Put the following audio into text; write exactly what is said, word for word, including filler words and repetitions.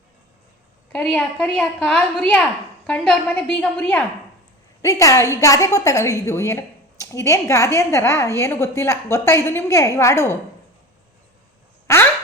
ಕರಿಯ ಕರಿಯ ಕಾಲ್ ಮುರಿಯ, ಕಂಡವ್ರ ಮನೆ ಬೀಗ ಮುರಿಯ. ರೀ ಕಾ ಈ ಗಾದೆ ಗೊತ್ತಾಗಲ್ಲ ಇದು ಏನು? ಇದೇನು ಗಾದೆ ಅಂದಾರ? ಏನು ಗೊತ್ತಿಲ್ಲ. ಗೊತ್ತಾ ಇದು ನಿಮಗೆ ಈ ಹಾಡು? ಆ?